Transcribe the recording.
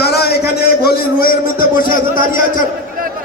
যারা এখানে গলির রোয়ের মধ্যে বসে আছে, দাঁড়িয়ে আছেন।